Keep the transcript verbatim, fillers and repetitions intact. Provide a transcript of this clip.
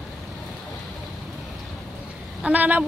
Anak-anak.